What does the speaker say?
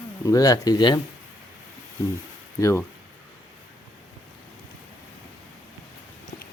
ગળા થઈ જાય એમ. જુઓ.